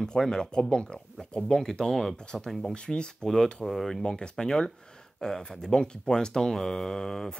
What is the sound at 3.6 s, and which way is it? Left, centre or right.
Speech, centre.